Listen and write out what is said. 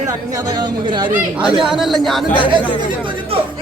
അത് ഞാനല്ല, ഞാനും.